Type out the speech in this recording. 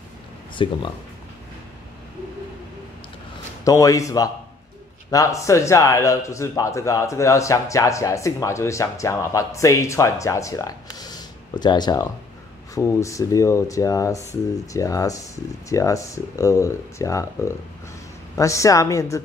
这个嘛，懂我意思吧？那剩下来的就是把这个啊，这个要相加起来，sigma 就是相加嘛，把这一串加起来，我加一下哦，-16加4加10加12加2，那下面这。